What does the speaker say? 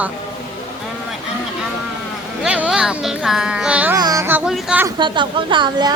ขอบคุณค่ะ ขอบคุณค่ะตอบคำถามแล้ว